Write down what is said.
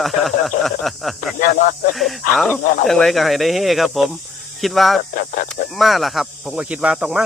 แน่นอน เอาอย่างไรก็ให้ได้เฮครับผม คิดว่า ครับครับครับ มาล่ะครับ ผมก็คิดว่าต้องมา